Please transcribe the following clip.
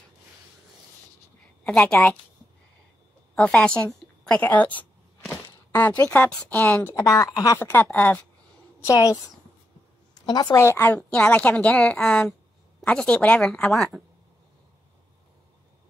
Of that guy. Old-fashioned Quaker Oats. 3 cups and about a half a cup of cherries. And that's the way I like having dinner. I just eat whatever I want.